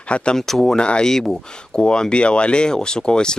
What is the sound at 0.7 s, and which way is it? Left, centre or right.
Speech, centre.